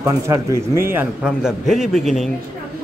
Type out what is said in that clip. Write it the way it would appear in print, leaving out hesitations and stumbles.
Consult with me, and from the very beginning.